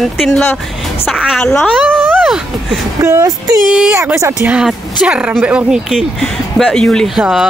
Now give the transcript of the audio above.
Tin lo salah. Gusti, aku iso diajar ambek wong iki. Mbak Yuli lho.